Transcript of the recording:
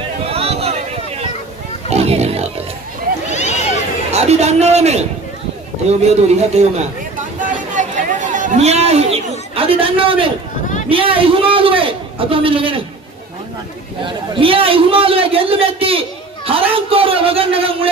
އަދި ދަންނަވަމޭ. ތެޔޮ މިއަދު ރިހަ ތެޔޮމާ. މިޔާ އަދި ދަންނަވަމޭ. މިޔާ އިހުމާލުވެ. އަތު މިލުގެނެ. މިޔާ އިހުމާލުވެ ގެއްލުމެއްދީ ހަރާންކޯރުވެ ވަގަށް ނަގަން އުޅޭ.